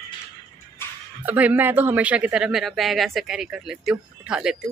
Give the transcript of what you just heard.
भाई मैं तो हमेशा की तरह मेरा बैग ऐसे कैरी कर लेती हूँ, उठा लेती हूँ।